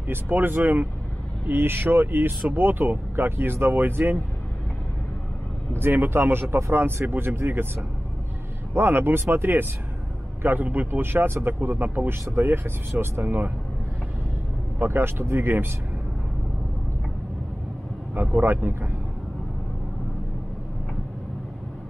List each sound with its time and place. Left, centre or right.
0.1 s speech: right
5.7 s speech: right
8.7 s speech: right
14.8 s speech: right
18.1 s speech: right